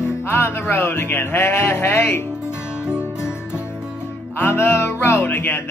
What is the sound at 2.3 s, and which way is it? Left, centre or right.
Music, centre.